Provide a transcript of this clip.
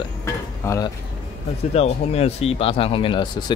好了，那是在我后面的4183后面的14。